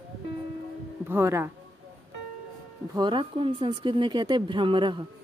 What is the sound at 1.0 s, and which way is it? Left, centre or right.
Speech, centre.